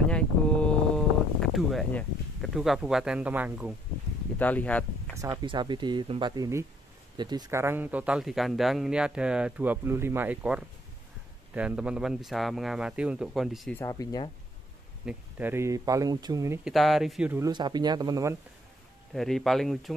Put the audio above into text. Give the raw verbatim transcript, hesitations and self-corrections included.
Ikut Kedu kayaknya, Kedu Kabupaten Temanggung. Kita lihat sapi-sapi di tempat ini. Jadi sekarang total di kandang ini ada dua puluh lima ekor. Dan teman-teman bisa mengamati untuk kondisi sapinya. Nih, dari paling ujung ini kita review dulu sapinya teman-teman. Dari paling ujung.